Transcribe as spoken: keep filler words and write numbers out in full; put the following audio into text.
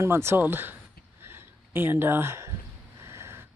Months old, and uh,